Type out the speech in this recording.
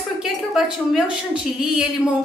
Por que que eu bati o meu chantilly e ele